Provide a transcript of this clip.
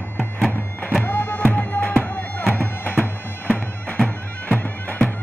Karadede'den gelen arkadaşlar.